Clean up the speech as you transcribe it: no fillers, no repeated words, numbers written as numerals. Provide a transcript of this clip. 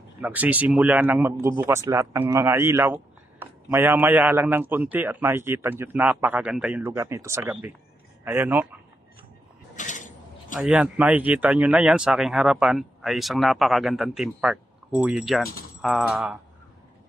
Nagsisimula nang magbubukas lahat ng mga ilaw. Maya-maya lang ng konti at makikita nyo napakaganda yung lugar nito sa gabi. Ayan o. Ayan, makikita nyo na yan sa aking harapan ay isang napakagandang theme park. Huyo dyan.